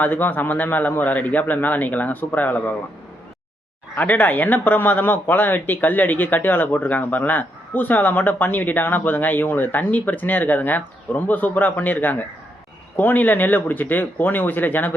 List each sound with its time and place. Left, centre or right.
0.0 s a man's voice: left
3.9 s speech: left